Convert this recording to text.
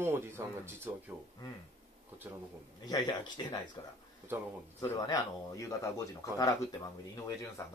おじさんが実は今日、こちらの方に。いやいや、来てないですから。こちらの方に。それはね、夕方5時の「カタラフ」って番組で井上順さんが。